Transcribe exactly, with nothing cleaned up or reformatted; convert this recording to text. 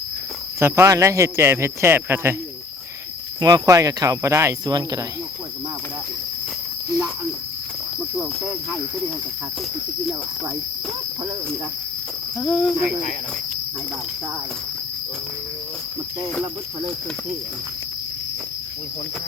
สะพานและเห็ดแจบเห็ดแชบค่ะแท้ งัวควายกับเขาบ่ได้สวนก็ได้ งัวกล้วยก็มาบ่ได้ นี่นะอัน มาตัวแป้งให้ก็ได้ให้กับขาดก็สิไปกินเอาไว้พอเริ่มนะ ให้ใครอะไร ให้บ่าวซ้าย มาแตงแล้วเบิดพอเลิกเคยเท่ อุ้ยหนท